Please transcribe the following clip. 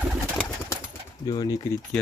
જો નીકળી ગયા.